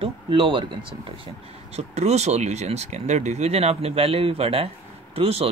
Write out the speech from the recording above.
To lower concentration. So true solutions के अंदर diffusion आपने पहले भी पढ़ा है, ट्रू।